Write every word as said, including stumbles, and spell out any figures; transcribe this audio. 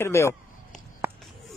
में हो।